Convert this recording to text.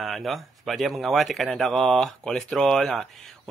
No? Sebab dia mengawal tekanan darah, kolesterol. Ha.